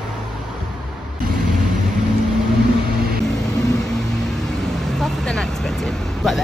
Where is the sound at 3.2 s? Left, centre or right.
Centre.